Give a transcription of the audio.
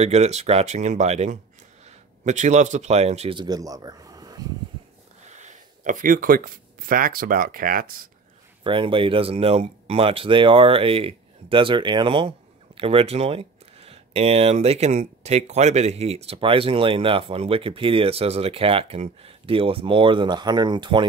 Good at scratching and biting, but she loves to play and she's a good lover. A few quick facts about cats, for anybody who doesn't know much. They are a desert animal originally, and they can take quite a bit of heat. Surprisingly enough, on Wikipedia it says that a cat can deal with more than 120